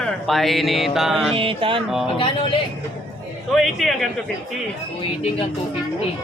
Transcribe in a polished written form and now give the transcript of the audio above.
Painitan. Painitan. Oo. Magkano ulit? 280 hanggang 250. 280 hanggang 250.